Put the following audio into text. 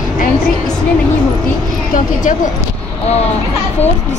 entry इसलिए नहीं होती क्योंकि जब 4